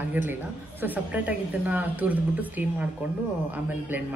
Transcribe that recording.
ಆಗಿರಲಿಲ್ಲ. ಸೊ ಸಪ್ರೇಟಾಗಿ ಇದನ್ನು ತುರಿದ್ಬಿಟ್ಟು ಸ್ಟೀಮ್ ಮಾಡಿಕೊಂಡು ಆಮೇಲೆ ಬ್ಲೆಂಡ್.